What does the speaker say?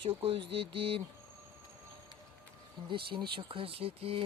Çok özledim. Ben de seni çok özledim.